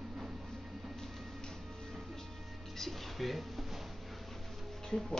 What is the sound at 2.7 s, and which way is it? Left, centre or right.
Music, centre.